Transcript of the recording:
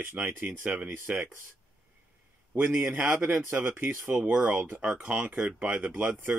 1976. When the inhabitants of a peaceful world are conquered by the bloodthirsty